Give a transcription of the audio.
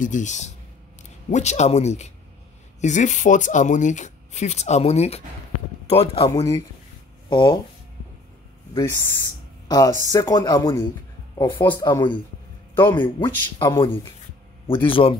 Be this? Which harmonic? Is it fourth harmonic, fifth harmonic, third harmonic, or this second harmonic or first harmonic? Tell me which harmonic will this one